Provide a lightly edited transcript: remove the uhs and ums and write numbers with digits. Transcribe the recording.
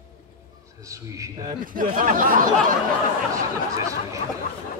Si è suicidato. Si è suicidato.